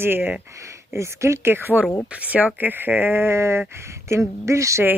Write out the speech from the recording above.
Скільки хвороб всяких, тим більше.